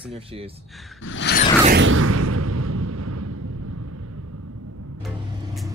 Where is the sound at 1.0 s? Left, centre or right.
Left.